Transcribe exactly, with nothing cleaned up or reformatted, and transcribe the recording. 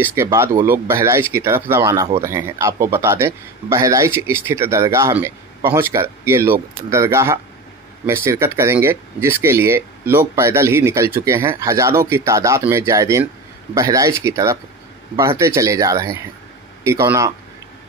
इसके बाद वो लोग बहराइच की तरफ रवाना हो रहे हैं। आपको बता दें, बहराइच स्थित दरगाह में पहुंचकर ये लोग दरगाह में शिरकत करेंगे, जिसके लिए लोग पैदल ही निकल चुके हैं। हजारों की तादाद में जायरीन बहराइच की तरफ बढ़ते चले जा रहे हैं। इकौना।